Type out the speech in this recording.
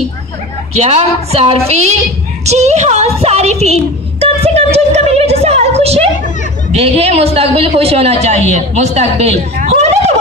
क्या सार्फिन? जी हाँ, सारिफीन। कम से कम जो उनका मेरी वजह से हाल खुश है। देखिए, मुस्तकबिल खुश होना चाहिए, मुस्तकबिल। होना तो।